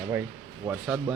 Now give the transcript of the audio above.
ભાઈ, વરસાદ.